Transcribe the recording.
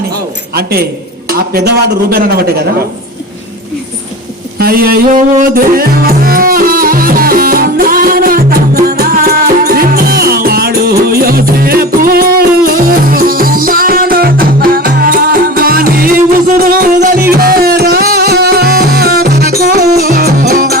అంటే ఆ పెద్దవాడు రూబేన్ అన్నమాట కదా. అయ్యయ్యో దేవా, చిన్నవాడు యోసేపు, వాని ఉసురు తలిగేరా మనకు.